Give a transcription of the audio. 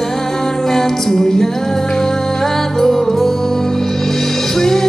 A tu lado.